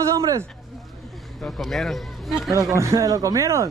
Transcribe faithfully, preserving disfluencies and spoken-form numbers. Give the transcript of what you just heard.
Hombres? Todos comieron. ¿Se lo, se lo comieron?